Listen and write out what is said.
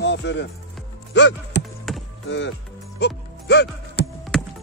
Aferin. Dön. Evet. Hop. Dön.